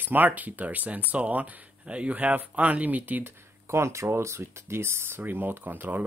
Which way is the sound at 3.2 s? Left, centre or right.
Right.